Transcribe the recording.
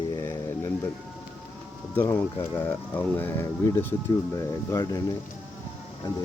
நண்பர் அப்துல் ரஹ்மான் காக்கா அவங்க வீடை சுற்றி உள்ள கார்டனு அந்த.